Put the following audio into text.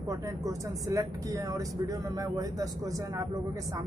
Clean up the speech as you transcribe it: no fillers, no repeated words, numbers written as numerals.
Important question select किए हैं और इस वीडियो में मैं वही 10 क्वेश्चन आप लोगों के सामने।